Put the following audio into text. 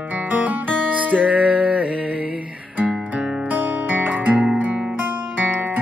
Stay.